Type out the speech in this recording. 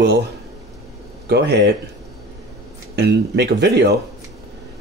Will go ahead and make a video.